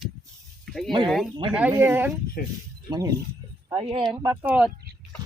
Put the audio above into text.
ไม่รู้ไม่เห็น ขยง ไม่เห็น ขยงปรากฏ